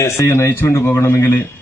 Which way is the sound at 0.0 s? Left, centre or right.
Left.